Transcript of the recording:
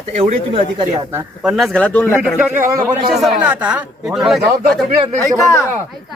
आता एवढे तुम्ही अधिकारी आहात ना, 50 घाला, 2 लाख करा. विषय संपला आता. हे 2 लाख. जबाबदार तुम्ही आहेत ना इथे ऐका. बंधारा.